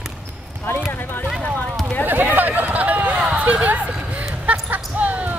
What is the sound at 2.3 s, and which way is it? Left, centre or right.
Run, right.